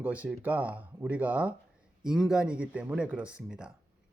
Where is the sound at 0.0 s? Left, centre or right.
Right.